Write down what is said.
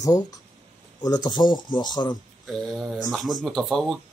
تفوق ولا تفوق مؤخرا؟ محمود متفوق.